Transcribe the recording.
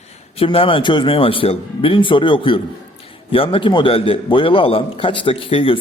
Şimdi hemen çözmeye başlayalım. Birinci soruyu okuyorum. Yandaki modelde boyalı alan kaç dakikayı gösteriyor?